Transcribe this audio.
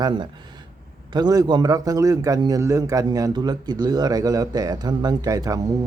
ท่านน่ะ ทั้งเรื่องความรักทั้งเรื่องการเงินเรื่องการงานธุรกิจหรืออะไรก็แล้ว แต่ท่านตั้งใจทำมุ่ง